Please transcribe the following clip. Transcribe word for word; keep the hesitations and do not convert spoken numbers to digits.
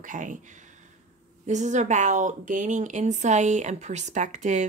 Okay. This is about gaining insight and perspective.